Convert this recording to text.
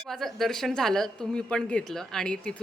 माझं दर्शन झालं, तुम्ही पण घेतलं आणि तिथून.